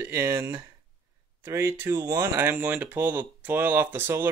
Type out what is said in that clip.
In 3, 2, 1, I am going to pull the foil off the solar